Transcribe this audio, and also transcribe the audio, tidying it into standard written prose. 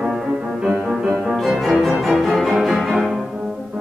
(no speech)